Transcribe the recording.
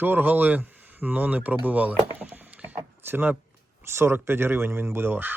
Чоргали, но не пробивали. Ціна 45 гривень, він буде ваш.